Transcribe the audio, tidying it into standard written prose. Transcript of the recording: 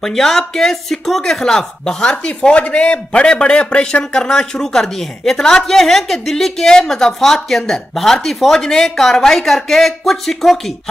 पंजाब के सिखों के खिलाफ भारतीय फौज ने बड़े बड़े ऑपरेशन करना शुरू कर दिए हैं। इतलात यह है कि दिल्ली के मज़ाफ़ात के अंदर भारतीय फौज ने कार्रवाई करके कुछ सिखों की।